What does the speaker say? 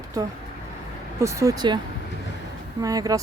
Тобто, по суті, ми якраз.